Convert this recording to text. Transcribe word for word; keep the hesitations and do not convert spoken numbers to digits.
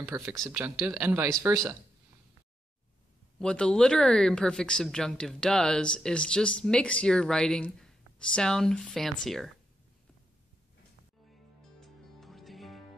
Imperfect subjunctive and vice versa. What the literary imperfect subjunctive does is just makes your writing sound fancier.